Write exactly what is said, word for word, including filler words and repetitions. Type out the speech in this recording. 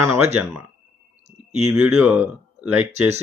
మానవ జన్మ. ఈ వీడియో లైక్ చేసి.